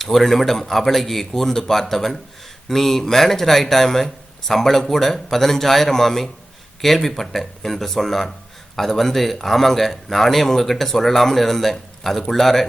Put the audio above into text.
ஒரு நிமிடம் அவளையே கூர்ந்து பார்த்தவன், நீ மேனேஜர் ஆயிட்டாமே, சம்பளம் கூட 15,000 மாமே, கேள்விப்பட்டேன் என்று சொன்னான். அது வந்து ஆமாங்க, நானே உங்ககிட்ட சொல்லலாம்னு இருந்தேன். அதுக்குள்ளார.